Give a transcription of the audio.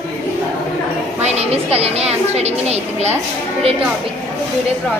My name is Kalyani. I am studying in 8th class. Today project.